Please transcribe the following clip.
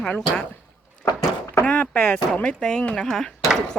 ค่ะลูกค้า หน้า8 2ไม่เต็งนะคะ